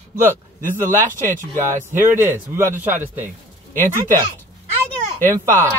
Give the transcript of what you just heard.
Look, this is the last chance, you guys. Here it is. We about to try this thing. Anti-theft. Okay, I do it. In 5.